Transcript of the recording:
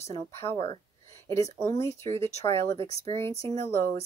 Power. It is only through the trial of experiencing the lows